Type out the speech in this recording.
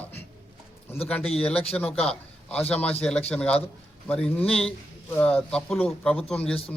ఎందుకంటే ఈ ఎలక్షన్ ఒక ఆషామాషి ఎలక్షన్ కాదు. మరి ఇన్ని తప్పులు ప్రభుత్వం చేస్తున్న.